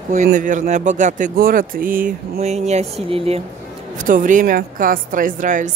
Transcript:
Такой, наверное, богатый город, и мы не осилили в то время Кастро, Израиль.